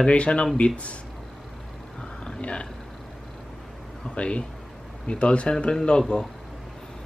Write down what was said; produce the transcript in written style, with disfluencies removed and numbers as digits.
Lagay siya ng Beats. Ayan. Okay. May Tolsen rin logo.